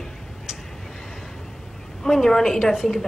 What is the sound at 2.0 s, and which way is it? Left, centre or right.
Speech, centre.